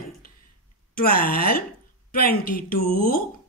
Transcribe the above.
12, 22,